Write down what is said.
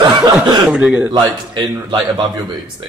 Like in, like above your boobs.